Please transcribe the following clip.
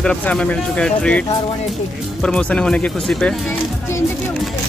तरफ से हमें मिल चुका है ट्रीट प्रमोशन होने की खुशी पे।